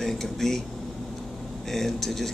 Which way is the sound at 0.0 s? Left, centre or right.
Centre.